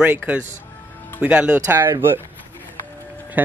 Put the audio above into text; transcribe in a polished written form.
Break because we got a little tired, but.